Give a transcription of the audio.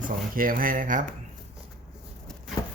2K มาให้นะครับ